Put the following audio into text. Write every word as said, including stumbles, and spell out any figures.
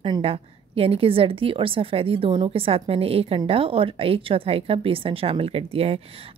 अंडा, यानी कि जर्दी और सफ़ेदी दोनों के साथ मैंने एक अंडा और एक चौथाई कप बेसन शामिल कर दिया है।